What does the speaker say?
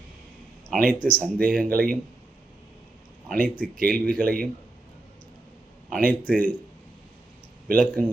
அனைத்து சந்தேகங்களையும், அனைத்து கேள்விகளையும், அனைத்து விளக்கங்களையும்.